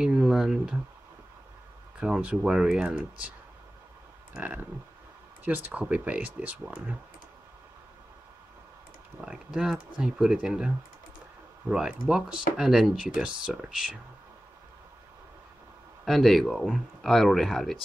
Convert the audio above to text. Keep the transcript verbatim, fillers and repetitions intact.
Finland, country variant, and just copy paste this one like that. You put it in the right box and then you just search. And there you go. I already have it.